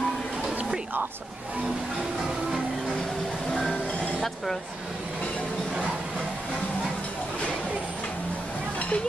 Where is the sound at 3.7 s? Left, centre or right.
Left.